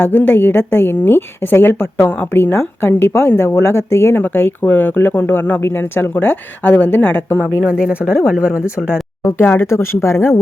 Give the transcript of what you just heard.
தகுந்த இடத்தை எண்ணி செயல்பட்டோம் அப்படின்னா கண்டிப்பாக இந்த உலகத்தையே நம்ம கைக்குள்ளே கொண்டு வரணும் அப்படின்னு நினச்சாலும் கூட அது வந்து நடக்கும் அப்படின்னு வந்து என்ன சொல்கிறாரு, வள்ளுவர் வந்து சொல்கிறாரு. ஓகே, அடுத்த கொஸ்டின் பாருங்க.